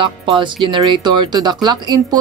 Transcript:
Clock pulse generator to the clock input.